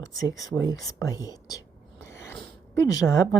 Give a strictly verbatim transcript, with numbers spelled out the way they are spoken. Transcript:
Оцих своїх спагетті. Піджар.